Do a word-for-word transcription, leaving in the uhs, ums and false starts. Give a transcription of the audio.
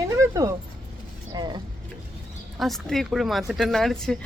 নেবে তো? হ্যাঁ, আস্তে করে মাথাটা নাড়ছে।